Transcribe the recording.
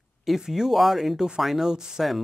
If you are into final sem